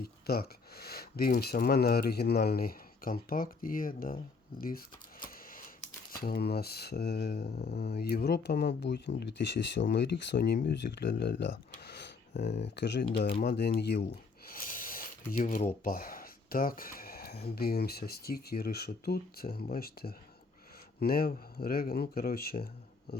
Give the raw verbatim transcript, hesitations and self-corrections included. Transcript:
Так, дивимося, у мене оригінальний компакт є, да, диск. Це у нас е, Європа, мабуть, дві тисячі сьомий рік, Sony Music, ля-ля-ля. Е, кажи, да, Made in E U. Європа. Так, дивимося стікери, що тут. Це, бачите, Нев, Рег, ну, коротше,